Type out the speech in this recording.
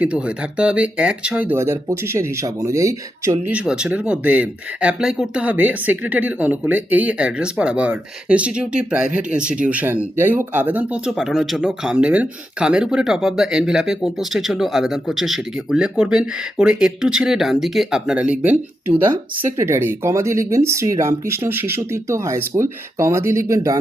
কিন্তু হয়ে থাকতে হবে 1/6/2025-এর হিসাব অনুযায়ী 40 বছরের মধ্যে। অ্যাপ্লাই করতে হবে সেক্রেটারির অনুকূলে এই অ্যাড্রেস বরাবর। ইনস্টিটিউটটি প্রাইভেট ইনস্টিটিউশন। যাই হোক, আবেদনপত্র পাঠানোর জন্য খাম নেবেন। খামের উপরে top of the এনভেলাপে কোন পোস্টের জন্য আবেদন করছে সেটিকে উল্লেখ করবেন। করে একটু ছেড়ে ডান দিকে আপনারা লিখবেন to the secretary, কমা দিয়ে লিখবেন শ্রী রামকৃষ্ণ শিশু তীর্থ হাই স্কুল, কমা দিয়ে লিখবেন ডান।